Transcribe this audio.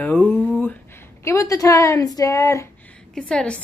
No. Get with the times, Dad. Get out of.